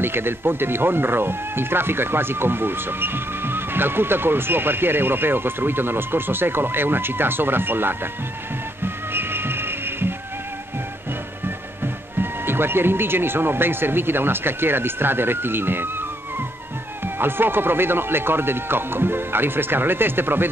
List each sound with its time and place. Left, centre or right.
0.0 s speech: right
8.8 s music: right
11.4 s speech: right